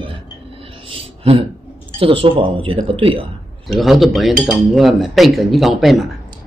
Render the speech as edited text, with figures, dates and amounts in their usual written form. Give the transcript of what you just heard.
这个说法我觉得不对啊。这个好多朋友都讲我买半个，你讲我半嘛。